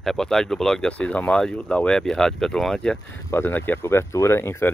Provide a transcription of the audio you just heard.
Reportagem do blog de Assis Ramalho, da Web Rádio Petrolândia, fazendo aqui a cobertura.